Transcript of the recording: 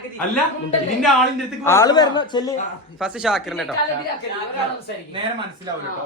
അല്ല, ഇതിന്റെ ആളിന്റെ അടുത്തേക്ക് ആള് വരണ ചെല്ല്. ഫസ്റ്റ് ഷാക്കിറിന്റെ കേട്ടോ. നേരെ മനസ്സിലാവൂല കേട്ടോ.